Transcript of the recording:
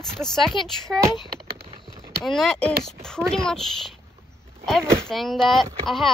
It's the second tray, and that is pretty much everything that I have.